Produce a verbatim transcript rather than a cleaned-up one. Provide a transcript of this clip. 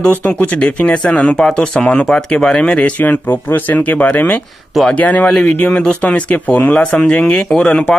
दोस्तों कुछ डेफिनेशन अनुपात और समानुपात के बारे में, ratio and proportion के बारे में। तो आगे आने वाले वीडियो में दोस्तों हम इसके फॉर्मूला समझेंगे और अनुपात।